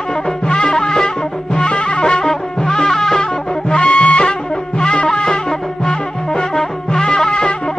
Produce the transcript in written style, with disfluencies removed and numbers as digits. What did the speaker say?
(no speech)